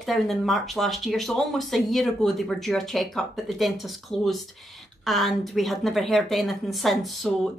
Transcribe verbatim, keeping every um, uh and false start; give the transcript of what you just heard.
Down in March last year, so almost a year ago they were due a checkup, but the dentist closed and we had never heard anything since. So.